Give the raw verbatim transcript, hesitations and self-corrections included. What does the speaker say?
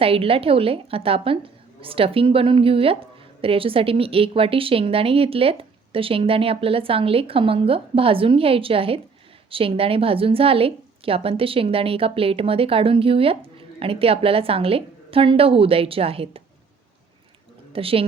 साईडला ठेवले. आता आपण स्टफिंग बनवून घेऊयात. तर याच्यासाठी मी एक वाटी शेंगदाणे घेतलेत. तर शेंगदाणे आपल्याला चांगले खमंग भाजून घ्यायचे आहेत. शेंगदाणे भाजून झाले की आपण ते शेंगदाणे एका प्लेटमध्ये काढून घेऊयात आणि ते आपल्याला चांगले थंड होऊ द्यायचे आहेत. तर शेंग.